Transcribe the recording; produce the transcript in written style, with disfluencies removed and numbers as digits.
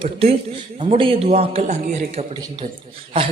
நம்முடைய துஆக்கள் அங்கீகரிக்கப்படுகின்றது.